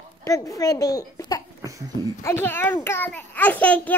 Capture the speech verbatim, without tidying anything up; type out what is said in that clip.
Big Fiddy. Okay, I've got it. I can't get.